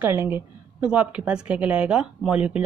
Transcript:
कर लेंगे तो वो आपके पास क्या कहलाएगा, मॉलिक्यूलर।